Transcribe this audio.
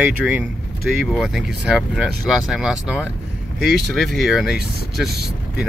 Adrian Deeble, I think is how I pronounced his last name last night. He used to live here, and he's just, you